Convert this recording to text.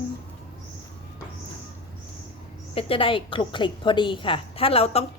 ก็จะได้คลุกคลิกพอดีค่ะ ถ้าเราต้อง